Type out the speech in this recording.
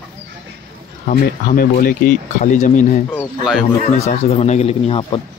हमें बोले कि खाली ज़मीन है तो हम अपने हिसाब से घर बनाएंगे, लेकिन यहाँ पर।